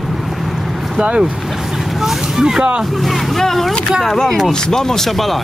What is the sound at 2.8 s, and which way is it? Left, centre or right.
Speech, centre.